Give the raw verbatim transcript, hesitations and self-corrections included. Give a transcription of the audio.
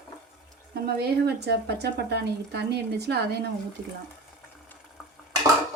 நம்ம வேக வச்ச பச்சை பட்டாணி தண்ணி இருந்துச்சுல, அதையும் நம்ம ஊற்றிக்கலாம்.